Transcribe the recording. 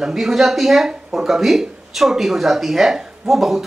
लंबी हो जाती है और कभी छोटी हो जाती है। वो बहुत।